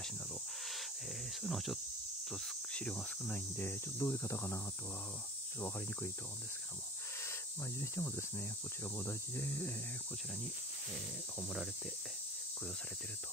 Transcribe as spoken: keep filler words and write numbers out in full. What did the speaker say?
など、えー、そういうのはちょっと資料が少ないんで、ちょっとどういう方かなとは、ちょっと分かりにくいと思うんですけども、まあ、いずれにしてもですね、こちら菩提寺で、えー、こちらに、えー、葬られて供養されていると。